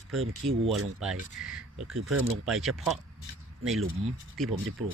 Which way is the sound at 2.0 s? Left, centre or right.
Right.